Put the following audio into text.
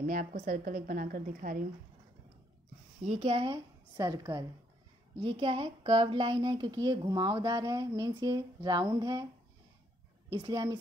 मैं आपको सर्कल एक बनाकर दिखा रही हूँ। ये क्या है? सर्कल। ये क्या है? कर्व्ड लाइन है, क्योंकि ये घुमावदार है, मीन्स ये राउंड है, इसलिए हम।